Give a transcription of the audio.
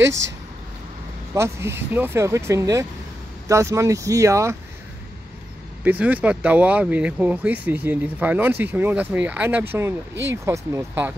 Ist, was ich noch verrückt finde, dass man hier bis Höchstparkdauer, wie hoch ist sie hier in diesem Fall, 90 Minuten, dass man hier eineinhalb Stunden eh kostenlos parken.